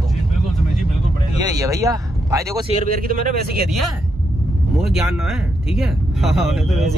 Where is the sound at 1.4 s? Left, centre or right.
Centre.